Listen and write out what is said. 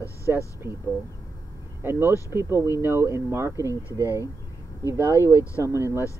Assess people. And most people we know in marketing today evaluate someone in less